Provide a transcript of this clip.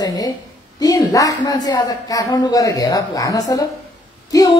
चाहिँ 3 लाख मान्छे आज काठमाडौँ गएर घेरा हान्नुहोस् त ल, के।